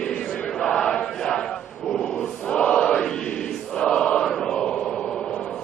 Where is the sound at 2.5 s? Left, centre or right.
Centre.